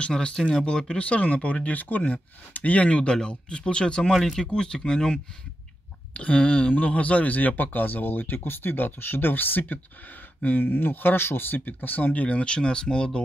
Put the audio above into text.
Растение было пересажено, повредились корни, и я не удалял. То есть получается маленький кустик, на нем много завязи, я показывал эти кусты, да, то шедевр сыпет, ну хорошо сыпет, на самом деле, начиная с молодого.